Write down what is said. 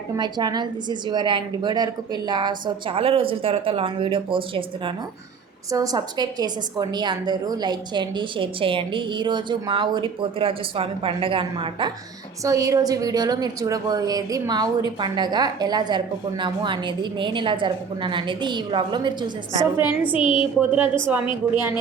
To my channel. This is your angry bird Araku Pilla. So చాలా రోజుల తర్వాత long video post చేస్తున్నాను. So subscribe చేసేసుకోండి అందరూ, లైక్ చేయండి, షేర్ చేయండి. ఈరోజు మా ఊరి పోతురాజు స్వామి పండగ అనమాట. సో ఈరోజు వీడియోలో మీరు చూడబోయేది మా ఊరి పండగ ఎలా జరుపుకున్నాము అనేది, నేను ఎలా జరుపుకున్నాను అనేది ఈ వ్లాగ్లో మీరు చూసేస్తారు. సో ఫ్రెండ్స్, ఈ పోతురాజు స్వామి గుడి అనేది